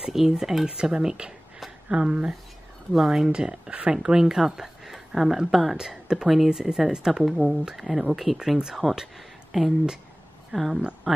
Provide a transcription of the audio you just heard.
This is a ceramic lined Frank Green cup, but the point is that it's double walled and it will keep drinks hot, and I